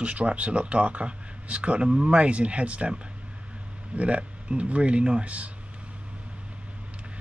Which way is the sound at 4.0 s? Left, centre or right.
Right.